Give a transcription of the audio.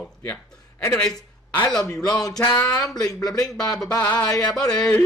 Yeah. Anyways, I love you long time. Bling, bling, bling, bye, bye, bye, yeah, buddy.